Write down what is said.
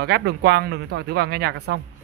Ghép đường quang, đường điện thoại thứ vào nghe nhạc là xong.